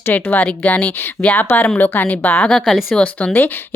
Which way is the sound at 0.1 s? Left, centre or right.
Left.